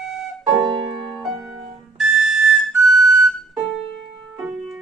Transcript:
(no speech)